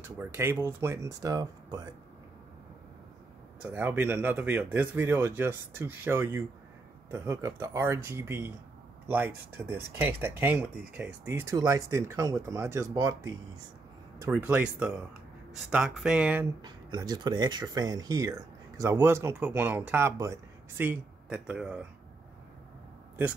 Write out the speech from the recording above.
To where cables went and stuff, but so that'll be in another video. This video is just to show you to hook up the RGB lights to this case that came with these cases. These two lights didn't come with them. I just bought these to replace the stock fan, and I just put an extra fan here because I was gonna put one on top, but see that the this